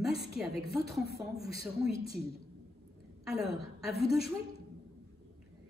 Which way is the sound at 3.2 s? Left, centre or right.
Centre.